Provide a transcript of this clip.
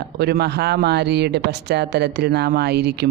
ഒരു മഹാമാരിയുടെ പശ്ചാത്തലത്തിൽ നാം ആയിരിക്കും.